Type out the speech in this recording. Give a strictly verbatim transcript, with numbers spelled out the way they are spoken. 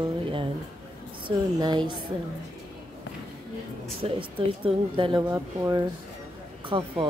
Yan. So nice. So, ito itong dalawa for couple.